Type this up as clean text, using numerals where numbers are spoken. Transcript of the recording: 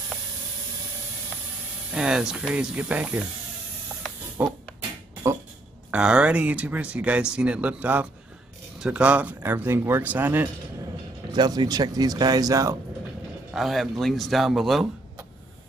That's crazy. Get back here. Oh, oh. Alrighty, YouTubers. You guys seen it lift off, took off. Everything works on it. Definitely check these guys out. I'll have links down below.